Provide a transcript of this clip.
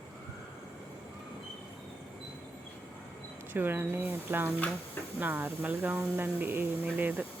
చూడండి ఎట్లా ఉందో, నార్మల్గా ఉందండి, ఏమీ లేదు.